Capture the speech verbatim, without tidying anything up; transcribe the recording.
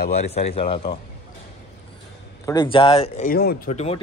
बारिश सारिश वाला तो थोड़ी जा यूं छोटी मोटी।